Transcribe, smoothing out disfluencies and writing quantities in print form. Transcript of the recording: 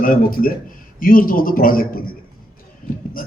ಚೆನ್ನಾಗಿ ಹೋಗ್ತಿದೆ. ಇವ್ರದ್ದು ಒಂದು ಪ್ರಾಜೆಕ್ಟ್ ಬಂದಿದೆ. ನಾನು.